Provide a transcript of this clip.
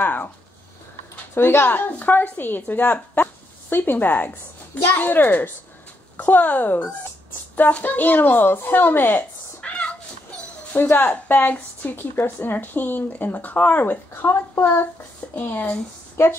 Wow. So we got car seats, we got sleeping bags, scooters, clothes, stuffed animals, helmets. We've got bags to keep us entertained in the car with comic books and sketch.